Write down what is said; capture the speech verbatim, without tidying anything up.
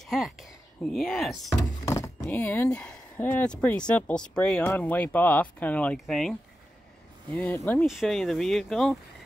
Tech. Yes. And that's pretty simple, spray on, wipe off kind of like thing. And let me show you the vehicle.